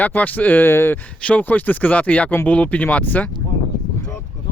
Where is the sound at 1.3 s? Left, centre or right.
Left.